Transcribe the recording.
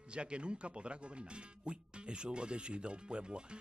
Ya que nunca podrá gobernar. Uy, eso lo decide el pueblo.